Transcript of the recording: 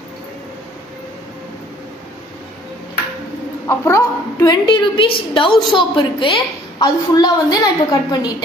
அப்புறம் 20 rupees tau soap இருக்கு, அது ஃபுல்லாக வந்து நான் இப்போ கட் பண்ணிட்டேன்.